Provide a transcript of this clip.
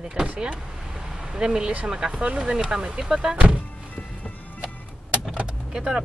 Διαδικασία. Δεν μιλήσαμε καθόλου, δεν είπαμε τίποτα. Και τώρα